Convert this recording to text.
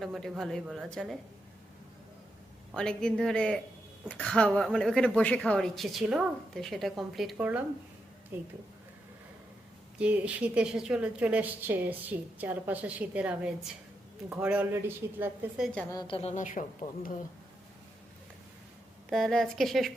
মোটামুটি ভালোই বলা চলে। অনেকদিন ধরে খাওয়া মানে ওখানে বসে খাওয়ার ইচ্ছে ছিল, তো সেটা কমপ্লিট করলাম। এই তো যে শীত এসে চলে চলে এসছে, শীত, চারপাশে শীতের আমেজ। ঘরে অলরেডি শীত লাগতেছে, জানালা টানালা সব বন্ধ। তাহলে আজকে শেষ।